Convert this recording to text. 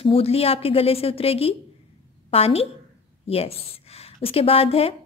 Smoothly आपके गले से उतरेगी। पानी, यस। उसके बाद है।